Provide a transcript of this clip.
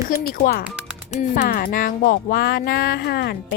ขึ้นดีกว่า ฝานางบอกว่าหน้าห่าน